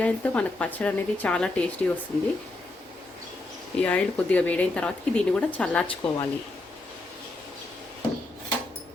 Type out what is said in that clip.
ఆయిల్తో మనకు పచ్చడి అనేది చాలా టేస్టీ వస్తుంది. ఈ ఆయిల్ కొద్దిగా వేడైన తర్వాతకి దీన్ని కూడా చల్లార్చుకోవాలి.